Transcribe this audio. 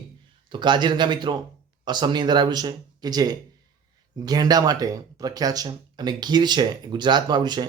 તો કાજીરંગા મિત્રો અસમની અંદર આવ્યું છે કે જે ગેંડા માટે પ્રખ્યાત છે અને ગીર છે એ ગુજરાતમાં આવ્યું છે.